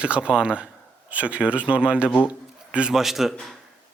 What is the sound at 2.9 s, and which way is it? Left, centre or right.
Speech, centre.